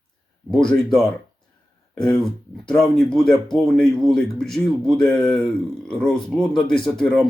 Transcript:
Божий дар. В травні буде повний вулик бджіл, буде розплод на 10 рамках.